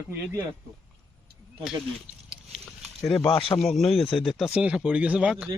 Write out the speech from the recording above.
এরে বাসা মগ্ন হয়ে গেছে, দেখতে পাচ্ছেন সব পড়ে গেছে বাঘ।